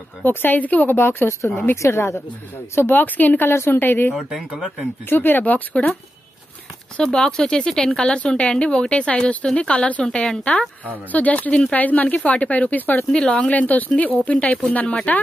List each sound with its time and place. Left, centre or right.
0.2 s a woman's voice: left
0.9 s a woman's voice: left
4.1 s speech: centre
5.1 s speech: left
7.0 s speech: centre
11.1 s speech: left
13.1 s speech: centre
13.5 s speech: left